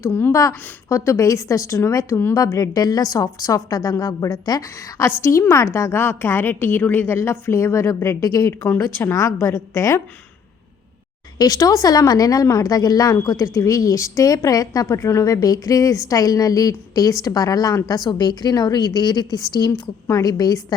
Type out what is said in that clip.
ತುಂಬ ಹೊತ್ತು ಬೇಯಿಸಿದಷ್ಟು ತುಂಬ ಬ್ರೆಡ್ಡೆಲ್ಲ ಸಾಫ್ಟ್ ಸಾಫ್ಟ್ ಆದಂಗೆ ಆಗಿಬಿಡುತ್ತೆ. ಆ ಸ್ಟೀಮ್ ಮಾಡಿದಾಗ ಆ ಕ್ಯಾರೆಟ್, ಈರುಳ್ಳಿದೆಲ್ಲ ಫ್ಲೇವರು ಬ್ರೆಡ್ಗೆ ಇಟ್ಕೊಂಡು ಚೆನ್ನಾಗಿ ಬರುತ್ತೆ. ಎಷ್ಟೋ ಸಲ ಮನೆಯಲ್ಲಿ ಮಾಡಿದಾಗೆಲ್ಲ ಅನ್ಕೋತಿರ್ತೀವಿ, ಎಷ್ಟೇ ಪ್ರಯತ್ನ ಪಟ್ರು ಬೇಕ್ರಿ ಸ್ಟೈಲ್ನಲ್ಲಿ ಟೇಸ್ಟ್ ಬರಲ್ಲ ಅಂತ. ಸೊ ಬೇಕ್ರಿನವರು ಇದೇ ರೀತಿ ಸ್ಟೀಮ್ ಕುಕ್ ಮಾಡಿ ಬೇಯಿಸ್ತಾರೆ.